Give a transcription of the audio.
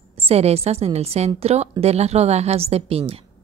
Cerezas en el centro de las rodajas de piña.